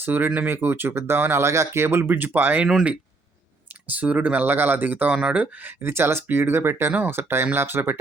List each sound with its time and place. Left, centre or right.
0.0 s speech: right
3.8 s speech: centre
5.1 s speech: centre
5.4 s speech: right